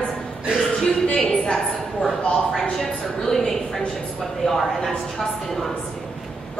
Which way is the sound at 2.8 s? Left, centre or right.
Centre.